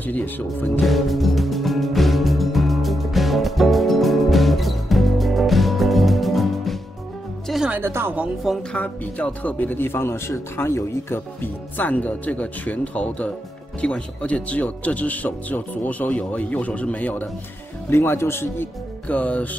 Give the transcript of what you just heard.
其实也是有分解。接下来的大黄蜂，它比较特别的地方呢，是它有一个比赞的这个拳头的踢馆手，而且只有这只手，只有左手有而已，右手是没有的。另外就是一个。